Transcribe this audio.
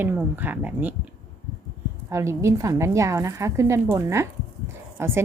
เป็นมุมค่ะแบบนี้ เอาริบบิ้นฝั่งด้านยาวนะคะ ขึ้นด้านบนนะ เอาเส้น